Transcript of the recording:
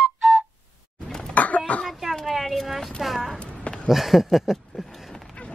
エマちゃんがやりました。